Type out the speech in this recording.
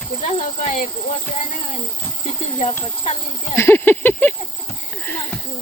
Kuv rab hlau ko es kuv ua xwb neeb yog puas tshaj li thiab.